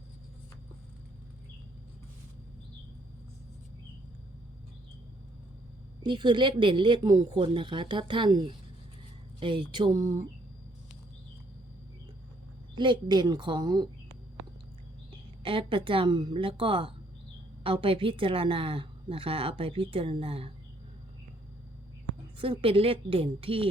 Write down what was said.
นี่คือเลขเด่นเลขมงคลนะคะ ถ้าท่าน ชม เลขเด่นของ แอดประจำแล้วก็ เอาไปพิจารณานะคะ เอาไปพิจารณา ซึ่งเป็นเลขเด่นที่